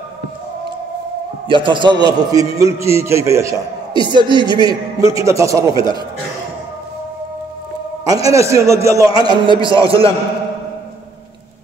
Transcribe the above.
Yatasarrafu fi mülkihi keyfe yaşa. İstediği gibi mülkünde tasarruf eder. An Enes radıyallahu anh, an Nebi sallallahu aleyhi ve sellem.